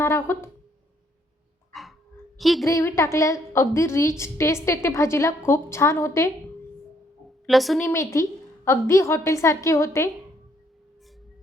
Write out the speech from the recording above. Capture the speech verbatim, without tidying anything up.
आहोत. ही ग्रेव्ही टाकल्यास अगदी रिच टेस्ट येते भाजीला, खूप छान होते. लसुणी मेथी अगदी हॉटेलसारखी होते.